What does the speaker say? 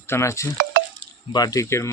আছে বাটিকের।